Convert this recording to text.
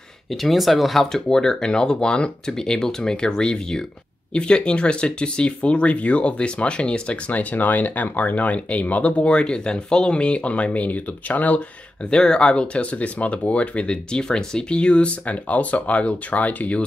It means I will have to order another one to be able to make a review. If you're interested to see full review of this Machinist X99 MR9A motherboard, then follow me on my main YouTube channel. There I will test this motherboard with the different CPUs, and also I will try to use